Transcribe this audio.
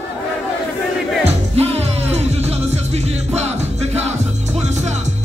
Yeah. Jealous 'cause we get props. The cops wanna stop.